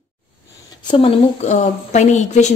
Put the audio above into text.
So మనము పైన equation.